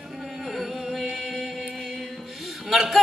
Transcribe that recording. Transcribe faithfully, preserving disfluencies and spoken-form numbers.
Ngalka.